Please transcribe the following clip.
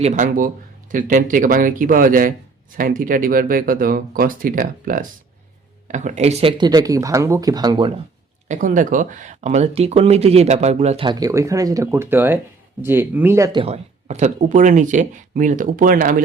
ভাঙবো, তাহলে টেন থিটাকে ভাঙলে কী পাওয়া যায়? Sine theta divide by কত? Cos theta plus. এখন এই সেক থিটাকে ভাঙবো কি ভাঙবো না? এখন দেখো, আমাদের ত্রিকোণমিতি যে ব্যাপারগুলো থাকে, ওইখানে যেটা করতে হয় যে মিলাতে হয়, অর্থাৎ উপরে নিচে মিলাতে, উপরে না মিলাতে।